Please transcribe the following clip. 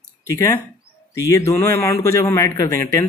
ठीक है। तो ये दोनों अमाउंट को जब हम ऐड कर देंगे, 10।